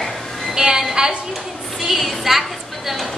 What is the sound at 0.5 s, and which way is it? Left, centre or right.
Speech, centre.